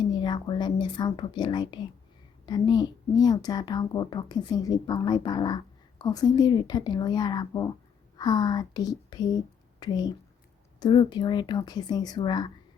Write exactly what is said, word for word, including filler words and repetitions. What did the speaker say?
နေတာကိုလည်းမျက်စောင်းထိုးပစ်လိုက်တယ်။ဒါနဲ့နင့်ယောက်ျားတောင်းကိုဒေါ်ခင်စိန်စီပေါင်လိုက်ပါလား။ဂုံစိမ်းလေးတွေထပ်တင်လို့ရတာပေါ့။ဟာဒီဖေးတွေသူတို့ပြောတဲ့ဒေါ်ခင်စိန်ဆိုတာ။